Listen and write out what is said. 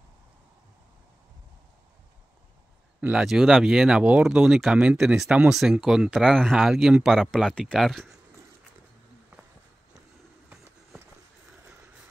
La ayuda viene a bordo, únicamente necesitamos encontrar a alguien para platicar.